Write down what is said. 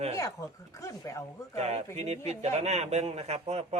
เมียข่อยคือขึ้นไปเอาคือ ก็ เก่า พินิจพิจารณาเบิ่งนะครับเพราะ